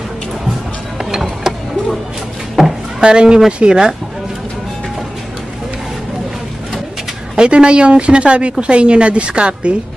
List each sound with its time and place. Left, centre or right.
1.2 s vehicle: centre
2.6 s a sound: centre
3.0 s speech: right
7.3 s a woman's voice: right